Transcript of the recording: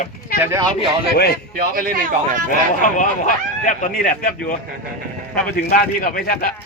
เดี๋ยวเอาพี่อ๋อเลยพี่อ๋อไปเล่นในกล่อง ว้าวว้าวว้าวแซ่บตอนนี้แหละแซ่บอยู่ ถ้าไปถึงบ้านพี่ก็ไม่แซ่บละ